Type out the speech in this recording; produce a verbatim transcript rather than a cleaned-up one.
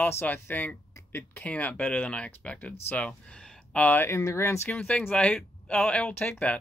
Also, I think it came out better than I expected. So, uh, in the grand scheme of things, I, I will take that.